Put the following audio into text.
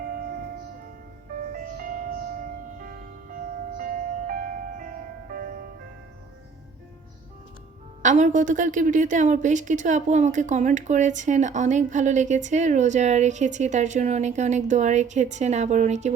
আমার গতকালকে ভিডিওতে আমার বেশ কিছু আপু আমাকে কমেন্ট করেছেন, অনেক ভালো লেগেছে, রোজা রেখেছি তার জন্য অনেকে অনেক দোয়া রেখেছেন, আবার অনেকে।